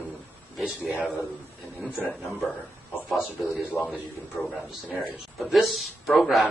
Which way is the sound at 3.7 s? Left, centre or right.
Left.